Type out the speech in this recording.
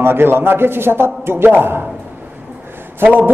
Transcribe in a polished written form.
Ngaˬ geh laˬ, ngaˬ geh chi sha htaˇ cuꞈ jaˇ. Saˍ laꞈ bon.